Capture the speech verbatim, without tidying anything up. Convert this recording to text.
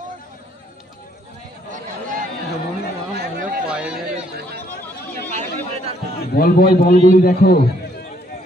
বল বয় বলগুলি দেখো।